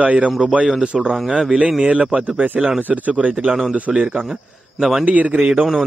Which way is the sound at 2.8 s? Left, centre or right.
Right.